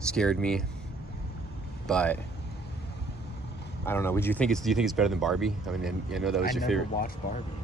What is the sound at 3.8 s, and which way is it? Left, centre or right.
Speech, centre.